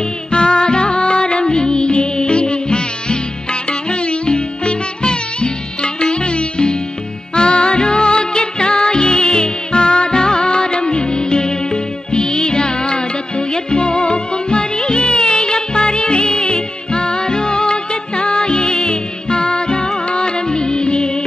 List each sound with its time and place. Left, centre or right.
0.3 s music: left